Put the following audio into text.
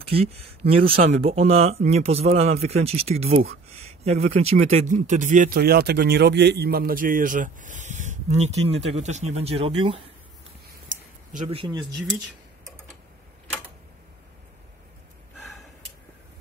Nie ruszamy, bo ona nie pozwala nam wykręcić tych dwóch. Jak wykręcimy te dwie, to ja tego nie robię i mam nadzieję, że nikt inny tego też nie będzie robił, żeby się nie zdziwić.